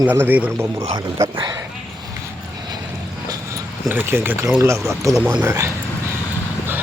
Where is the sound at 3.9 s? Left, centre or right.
Right.